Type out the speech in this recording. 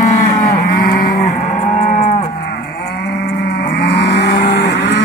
(no speech)